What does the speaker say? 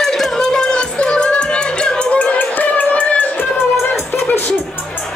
Stupid shit.